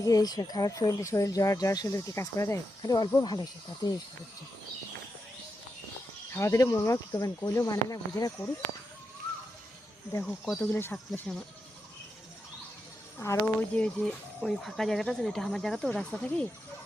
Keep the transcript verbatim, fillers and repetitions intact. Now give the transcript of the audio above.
এই খারাপ শরীর শরীর জ্বর জ্বর শরীর কি কাজ করা যায়? খালি অল্প ভালো হয়েছে, তাতেই হচ্ছে। খাওয়া দিলে মনে কী করবেন, করলেও মানে না, বুঝে না, করুক। দেখো কতগুলো শাক তুলেছে আমার। আরও ওই যে ওই যে ওই ফাঁকা জায়গাটা আছে, এটা আমার জায়গা তো রাস্তা থেকে।